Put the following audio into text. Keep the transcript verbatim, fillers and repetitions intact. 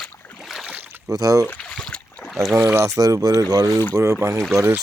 কোথাও এখন রাস্তার উপরে, ঘরের উপরে পানি, ঘরের।